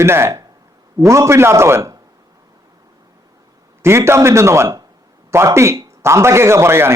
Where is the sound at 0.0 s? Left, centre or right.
Right.